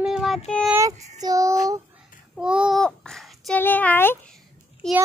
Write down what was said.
मिलवाते हैं। तो वो चले आए।